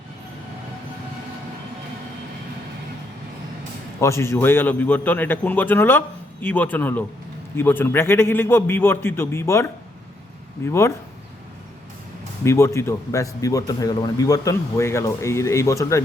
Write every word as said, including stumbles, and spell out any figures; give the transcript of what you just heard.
অশিশু হয়ে গেল বিবর্তন। এটা কোন বচন হলো? ই বচন হলো, ই বচন। ব্র্যাকেটে কি লিখবো? বিবর্তিত, বিবর বিবর বিবর্তিত, ব্যাস বিবর্তন হয়ে গেল, মানে বিবর্তন হয়ে গেল এই এই বচনটা।